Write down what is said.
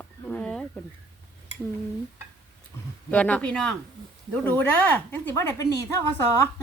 เอ้ยคุณ ตัวเนาะ พี่น้อง ดูดูๆเด้อจังสิบ่ได้เป็นหนี้ธ.ก.ส.